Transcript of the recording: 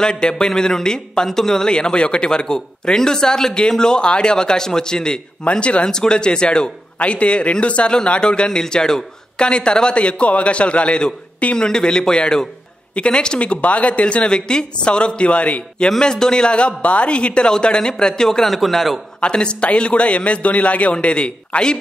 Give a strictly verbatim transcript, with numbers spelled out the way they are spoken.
డెబ్బై ఎనిమిది నుండి పంతొమ్మిది వందల ఎనభై ఒకటి వరకు రెండు సార్లు గేమ్లో ఆడే అవకాశం వచ్చింది. మంచి రన్స్ కూడా చేశాడు. అయితే రెండు సార్లు నాటౌట్గా నిలిచాడు. కానీ తర్వాత ఎక్కువ అవకాశాలు రాలేదు, టీం నుండి వెళ్ళిపోయాడు. ఇక నెక్స్ట్ మీకు బాగా తెలిసిన వ్యక్తి సౌరభ్ తివారీ. ఎంఎస్ ధోని లాగా భారీ హిట్టర్ అవుతాడని ప్రతి ఒక్కరు అనుకున్నారు. అతని స్టైల్ కూడా ఎంఎస్ ధోని లాగే ఉండేది. ఐ.